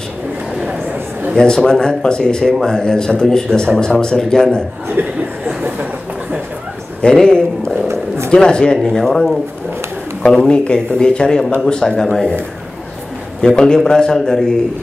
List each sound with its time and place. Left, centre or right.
1.3 s a man's voice: centre
5.0 s speech: right
7.0 s a man's voice: centre
10.5 s a man's voice: centre
13.4 s a man's voice: centre